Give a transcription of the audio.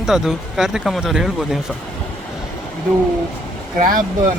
ಎಂತದು ಕಾರ್ತಿಕ್ ಕಾಮತ್ ಅವರು ಹೇಳ್ಬೋದು ನೀವು ಸಹ. ಇದು ಕ್ರ್ಯಾಬ್.